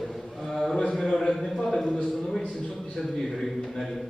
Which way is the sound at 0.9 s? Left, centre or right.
Centre.